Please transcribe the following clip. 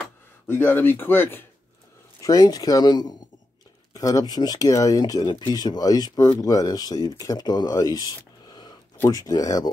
We got to be quick. Train's coming. Cut up some scallions and a piece of iceberg lettuce that you've kept on ice. Fortunately, I have